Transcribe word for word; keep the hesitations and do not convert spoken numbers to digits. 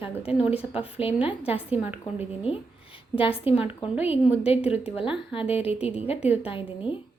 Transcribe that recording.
ಆಗುತ್ತೆ ನೋಡಿ. ಸ್ವಲ್ಪ ಫ್ಲೇಮ್ನ ಜಾಸ್ತಿ ಮಾಡ್ಕೊಂಡಿದ್ದೀನಿ. ಜಾಸ್ತಿ ಮಾಡಿಕೊಂಡು ಈಗ ಮುದ್ದೆ ತಿರುತ್ತೀವಲ್ಲ, ಅದೇ ರೀತಿ ಇದೀಗ ತಿರುತ್ತಾ ಇದ್ದೀನಿ.